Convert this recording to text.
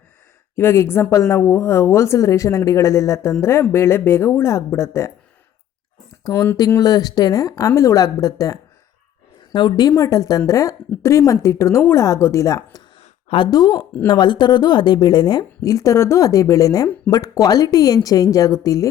ಇವಾಗ ಎಕ್ಸಾಂಪಲ್, ನಾವು wholesale ration ಅಂಗಡಿಗಳಲ್ಲೆಲ್ಲ ತಂದರೆ ಬೇಳೆ ಬೇಗ ಹುಳ ಆಗಿಬಿಡುತ್ತೆ. ಒಂದು ತಿಂಗಳು ಅಷ್ಟೇ, ಆಮೇಲೆ ಹುಳ ಆಗಿಬಿಡುತ್ತೆ. ನಾವು ಡಿಮಾರ್ಟಲ್ಲಿ ತಂದರೆ 3 ಮಂತ್ ಇಟ್ಟರು ಹುಳ ಆಗೋದಿಲ್ಲ. ಅದು ನಾವು ಅಲ್ಲಿ ತರೋದು ಅದೇ ಬೇಳೆನೇ, ಇಲ್ಲಿ ತರೋದು ಅದೇ ಬೇಳೆನೇ, ಬಟ್ ಕ್ವಾಲಿಟಿ ಏನು ಚೇಂಜ್ ಆಗುತ್ತೆ ಇಲ್ಲಿ.